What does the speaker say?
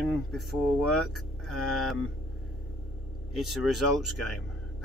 Before work, it's a results game.